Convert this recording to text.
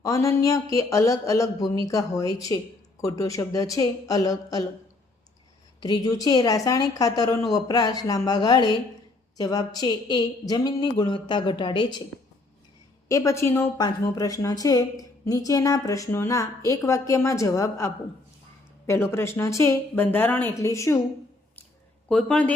અનન્ય કે અલગ અલગ ભૂમિકા હોય છે. ખોટો શબ્દ છે અલગ અલગ. ત્રીજું છે, રાસાયણિક ખાતરોનો વપરાશ લાંબા ગાળે, જવાબ છે એ, જમીનની ગુણવત્તા ઘટાડે છે. એ પછીનો પાંચમો પ્રશ્ન છે, નીચેના પ્રશ્નોના એક વાક્યમાં જવાબ આપો. પહેલો પ્રશ્ન છે, બંધારણ એટલે શું? કોઈપણ